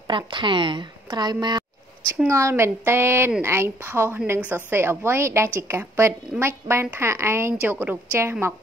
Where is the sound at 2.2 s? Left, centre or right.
Right.